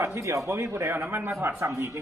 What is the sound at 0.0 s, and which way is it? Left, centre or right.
Speech, right.